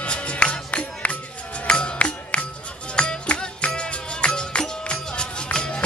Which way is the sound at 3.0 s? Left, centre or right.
Left.